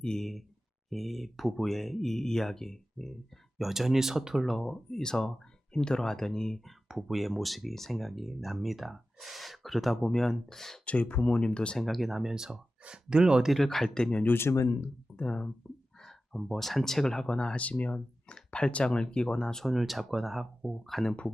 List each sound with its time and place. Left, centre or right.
0.0 s speech: centre
3.6 s speech: centre
6.8 s speech: centre
10.8 s speech: left
11.8 s speech: centre
13.5 s speech: centre
14.3 s speech: left
14.5 s speech: left
15.1 s speech: centre
19.7 s speech: centre